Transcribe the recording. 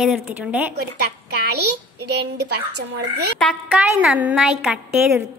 ചെയ്തെടുത്തിട്ടുണ്ട്. ഒരു തക്കാളി, 2 പച്ചമുളക്. തക്കാളി നന്നായി കട്ട് ചെയ്തെടുത്തു.